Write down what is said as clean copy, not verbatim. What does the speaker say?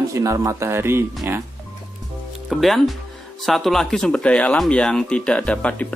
Sinar matahari ya. Kemudian satu lagi sumber daya alam yang tidak dapat.